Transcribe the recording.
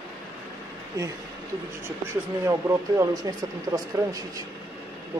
I tu widzicie, tu się zmienia obroty, ale już nie chcę tym teraz kręcić, bo